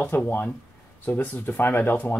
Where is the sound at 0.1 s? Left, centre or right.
Left.